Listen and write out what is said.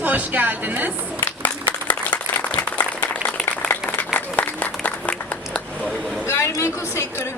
Hoş geldiniz. Gayrimenkul sektörü.